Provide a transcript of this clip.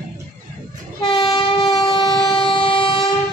(no speech)